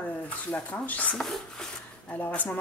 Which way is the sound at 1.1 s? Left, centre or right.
Centre.